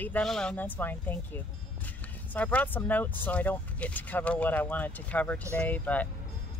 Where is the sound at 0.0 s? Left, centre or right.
Centre.